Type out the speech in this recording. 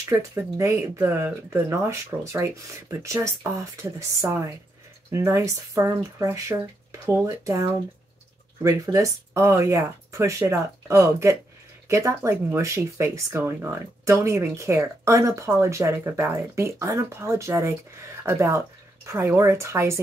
The nostrils, right? But just off to the side. Nice firm pressure. Pull it down. Ready for this? Oh yeah, push it up. Oh, get that like mushy face going on. Don't even care. Unapologetic about it. Be unapologetic about prioritizing.